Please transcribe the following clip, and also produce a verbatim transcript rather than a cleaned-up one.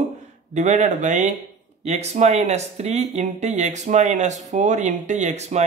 Divided by x minus three into x minus four into x.